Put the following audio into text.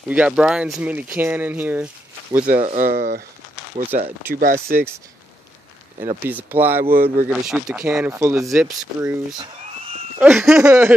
We got Brian's mini cannon here with a, what's that, 2x6 and a piece of plywood. We're gonna shoot the cannon full of zip screws.